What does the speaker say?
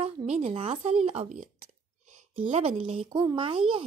من العسل الأبيض. اللبن اللي هيكون معايا.